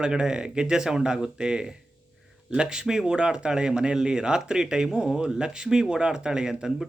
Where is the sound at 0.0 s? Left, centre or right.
Centre.